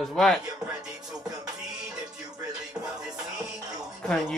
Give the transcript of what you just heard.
What? Can you?